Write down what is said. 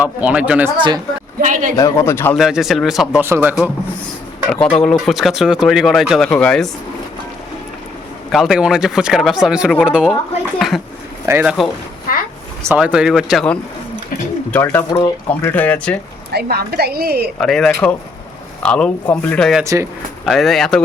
সব অনেকজন এসছে। দেখো কত ঝাল দেওয়া হয়েছে সেলফি, সব দর্শক দেখো। আর কতগুলো ফুচকা শুধু তৈরি করা হয়েছে দেখো গাইজ। কাল থেকে মনে হচ্ছে ফুচকার ব্যবসা আমি শুরু করে দেবো। এই দেখো সবাই তৈরি করছে এখন, জলটা পুরো কমপ্লিট হয়ে গেছে। আর এই দেখো আলু কমপ্লিট হয়ে গেছে। আর এই এত।